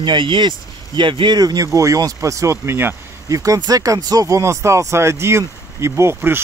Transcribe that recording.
Меня есть, я верю в Него, и Он спасет меня. И в конце концов он остался один, и Бог пришел.